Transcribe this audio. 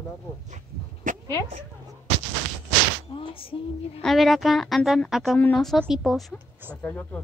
¿Qué es? Ah, sí, mira. A ver, acá andan acá un oso tipo oso. Acá hay otro.